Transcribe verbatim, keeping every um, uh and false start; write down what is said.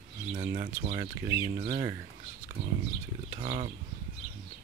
And then that's why it's getting into there, 'cause it's going through the top.